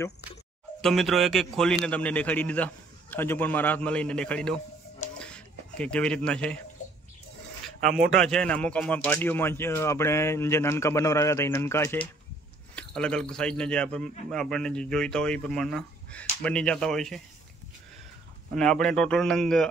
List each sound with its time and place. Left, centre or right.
0.7 s a man's voice: centre
5.2 s a sound: centre
7.8 s speech: right
8.1 s a man's voice: centre
18.5 s a man's voice: centre